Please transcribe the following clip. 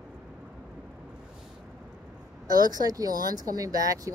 It looks like Yoan's coming back. He